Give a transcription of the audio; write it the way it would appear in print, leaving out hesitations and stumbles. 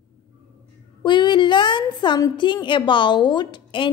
We will learn something about